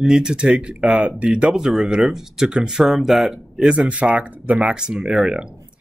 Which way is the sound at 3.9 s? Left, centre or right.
Right.